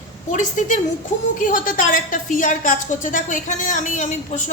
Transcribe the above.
পরিস্থিতির মুখোমুখি হতে তার একটা ফিয়ার কাজ করছে। দেখো, এখানে আমি প্রশ্ন।